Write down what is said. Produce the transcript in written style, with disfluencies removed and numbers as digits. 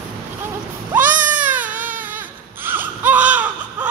(no speech)